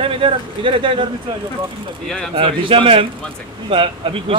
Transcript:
इधर इधर इधर इधर। Disha ma'am, अभी कुछ।